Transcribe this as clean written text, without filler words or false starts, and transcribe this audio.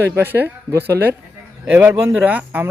ওই পাশে গোসলের। এবার বন্ধুরা আমরা।